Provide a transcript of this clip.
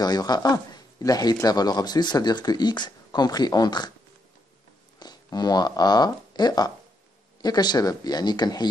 Supérieur à a. إلا حيدت la valeur absolue, ça veut dire que x compris entre moins a et a. ياك الشباب؟ يعني كنحيد.